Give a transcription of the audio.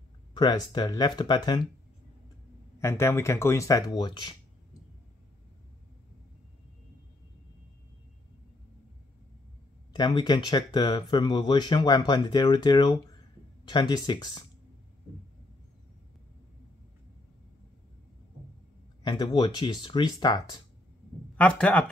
Press the left button, and then we can go inside watch. Then we can check the firmware version 1.0026. And the watch is restart. After